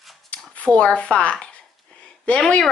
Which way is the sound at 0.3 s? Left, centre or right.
Left.